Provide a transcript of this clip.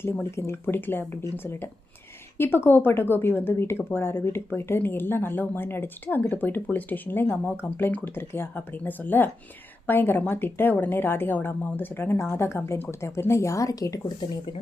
மொழிக்கு எங்களுக்கு பிடிக்கல அப்படி இப்படின்னு சொல்லிட்டு. இப்போ கோவப்பட்ட கோபி வந்து வீட்டுக்கு போகிறாரு. வீட்டுக்கு போயிட்டு நீ எல்லாம் நல்ல மாதிரி நடிச்சிட்டு அங்கிட்டு போயிட்டு போலீஸ் ஸ்டேஷனில் எங்கள் அம்மாவை கம்ப்ளைண்ட் கொடுத்துருக்கியா அப்படின்னு சொல்ல பயங்கரமாக திட்ட உடனே ராதிகாவோட அம்மா வந்து சொல்கிறாங்க, நான் தான் கம்ப்ளைண்ட் கொடுத்தேன் அப்படின்னா யாரை கேட்டு கொடுத்த நீ அப்படின்னு.